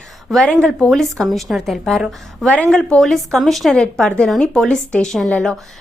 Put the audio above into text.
Warangal police commissioner తెలిపారు. Warangal police commissionerate పరిధిలోని police స్టేషన్లలో.